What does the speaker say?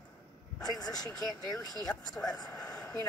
Things that she can't do, he helps with.